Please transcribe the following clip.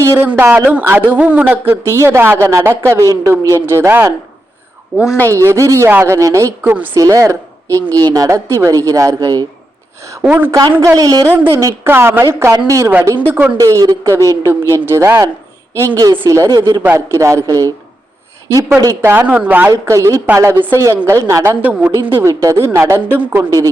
இருந்தாலும் அதுவும் உனக்கு தீயதாக நடக்க வேண்டும் என்றுதான் உன்னை எதிரியாக நினைக்கும் சிலர் இங்கே நடத்தி வருகிறார்கள். உன் கண்களிலிருந்து நிற்காமல் கண்ணீர் வடிந்து கொண்டே இருக்க வேண்டும் என்றுதான் இங்கே சிலர் எதிர்பார்க்கிறார்கள். இப்படித்தான் உன் வாழ்க்கையில் பல விஷயங்கள் நடந்து முடிந்து விட்டது, நடந்தும் கொண்டிருக்கிறது.